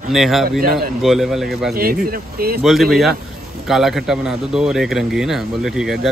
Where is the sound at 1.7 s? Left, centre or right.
Right.